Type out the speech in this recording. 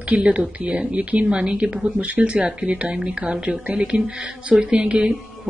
किल्लत होती है। यकीन मानिए कि बहुत मुश्किल से आपके लिए टाइम निकाल रहे होते हैं, लेकिन सोचते हैं कि।